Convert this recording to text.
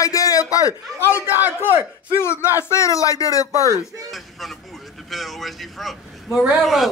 Like that at first. Oh God, Coy, she was not saying it like that at first. She from the boot. It depends on where she from. Marrero.